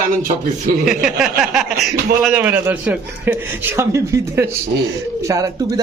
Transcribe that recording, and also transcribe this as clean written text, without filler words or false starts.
জানেন সবকিছু। বলা যাবে না দর্শক, স্বামী বিদেশ। সারা টুপি।